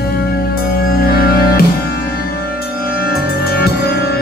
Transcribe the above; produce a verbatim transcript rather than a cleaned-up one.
(no speech)